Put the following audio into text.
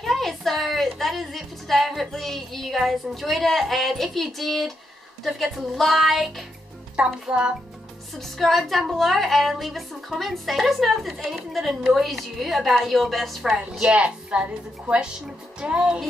Okay, so that is it for today. Hopefully you guys enjoyed it, and if you did, don't forget to like, thumbs up, subscribe down below, and leave us some comments. Let us know if there's anything that annoys you about your best friend. Yes, that is the question of the day.